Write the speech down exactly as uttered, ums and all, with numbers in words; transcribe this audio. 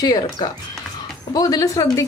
ചേർക്കുക. അപ്പോൾ ഇതിൽ ശ്രദ്ധിക്കുക.